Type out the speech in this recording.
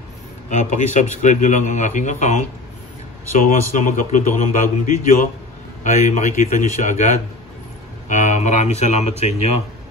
Paki-subscribe nyo lang ang aking account. So once na mag-upload ako ng bagong video, ay makikita nyo siya agad. Maraming salamat sa inyo.